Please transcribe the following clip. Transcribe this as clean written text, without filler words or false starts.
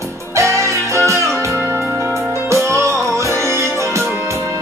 Angel, oh, Angel.